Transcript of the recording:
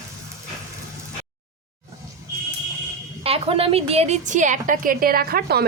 এখন আমি দিয়ে দিচ্ছি একটা কেটে রাখা টমেটো।